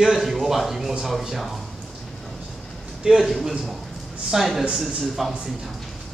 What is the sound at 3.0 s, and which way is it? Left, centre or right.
Speech, centre.